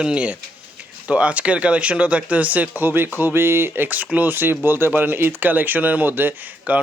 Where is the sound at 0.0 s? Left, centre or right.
Right.